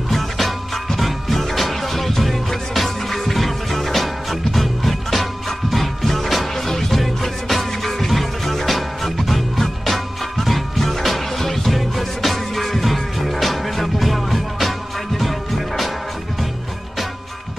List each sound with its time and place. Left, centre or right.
0.9 s music: centre
6.7 s music: centre
7.0 s music: centre